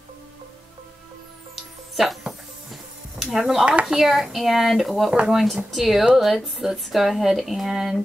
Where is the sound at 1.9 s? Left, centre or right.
Centre.